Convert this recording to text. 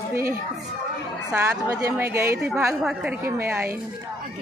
अभी 7 बजे मैं गई थी, भाग भाग करके मैं आई हूँ।